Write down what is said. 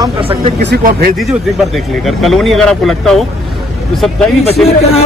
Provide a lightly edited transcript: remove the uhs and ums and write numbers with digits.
कर सकते हैं, किसी को आप भेज दीजिए, एक बार देख लेकर। कॉलोनी अगर आपको लगता हो तो सब कहीं बचे।